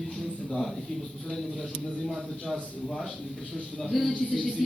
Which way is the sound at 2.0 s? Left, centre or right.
Centre.